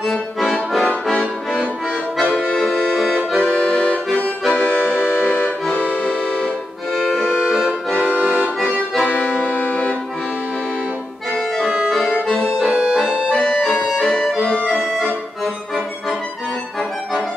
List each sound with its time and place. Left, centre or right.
0.0 s accordion: centre
1.1 s accordion: left
2.5 s accordion: centre; by 6.5 s left
7.4 s accordion: centre
8.1 s accordion: right
9.1 s music: left
11.6 s accordion: centre
12.0 s accordion: centre
13.3 s music: centre